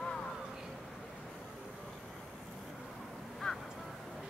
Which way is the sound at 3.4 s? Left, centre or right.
Centre.